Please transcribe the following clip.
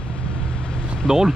Doon.